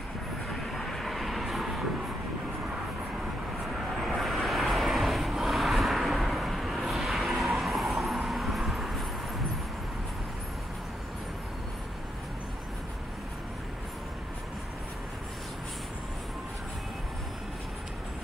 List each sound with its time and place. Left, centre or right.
0.5 s vehicle: centre
3.7 s vehicle: centre